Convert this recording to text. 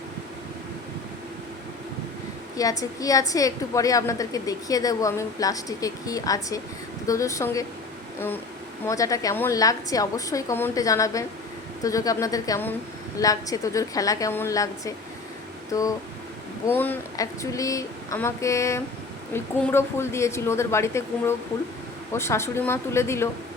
কি আছে কি আছে একটু পরে আপনাদেরকে দেখিয়ে দেবো আমি প্লাস্টিকে কি আছে। তো তোজোর সঙ্গে মজাটা কেমন লাগছে অবশ্যই কমেন্টে জানাবেন। তোজোকে আপনাদের কেমন লাগছে, তোজোর খেলা কেমন লাগছে। তো বোন অ্যাকচুয়ালি আমাকে ওই কুমড়ো ফুল দিয়েছিল, ওদের বাড়িতে কুমড়ো ফুল ওর শাশুড়ি মা তুলে দিল।